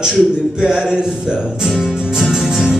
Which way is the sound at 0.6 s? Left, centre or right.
Centre.